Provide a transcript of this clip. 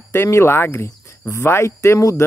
Ter milagre, vai ter mudança.